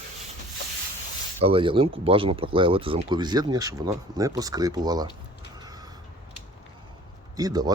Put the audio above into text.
Але ялинку бажано проклеювати замкові з'єднання, щоб вона не поскрипувала. І давати.